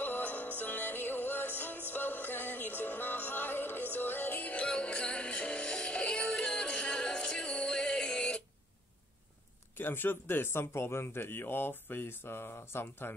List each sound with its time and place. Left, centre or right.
0.0 s music: left; by 8.5 s centre
9.8 s speech: left